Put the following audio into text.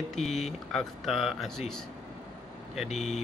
Akhtar Aziz. Jadi